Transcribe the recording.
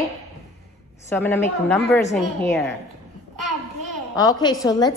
So I'm gonna make numbers in here. Okay, so let's